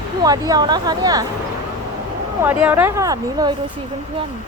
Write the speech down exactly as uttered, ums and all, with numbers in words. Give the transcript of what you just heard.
หัวเดียวนะคะเนี่ย หัวเดียวได้ขนาดนี้เลยดูสิเพื่อนๆ